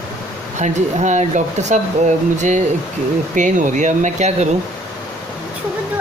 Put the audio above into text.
हाँ जी, हाँ डॉक्टर साहब, मुझे पेन हो रही है, अब मैं क्या करूँ?